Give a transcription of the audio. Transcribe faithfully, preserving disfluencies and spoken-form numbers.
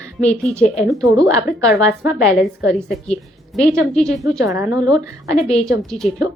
મેથી છે એનું થોડું આપણે કડવાશમાં બેલેન્સ કરી શકીએ. બે ચમચી જેટલું ચણાનો લોટ અને બે ચમચી જેટલો.